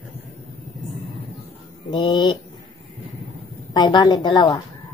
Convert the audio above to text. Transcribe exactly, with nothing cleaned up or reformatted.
Di five hundred dalawa.